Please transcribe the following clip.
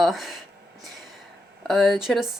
Через